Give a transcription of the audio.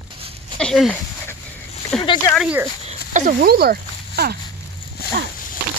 Get out of here. That's a ruler.